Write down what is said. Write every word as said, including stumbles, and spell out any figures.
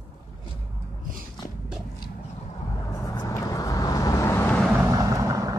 (no speech)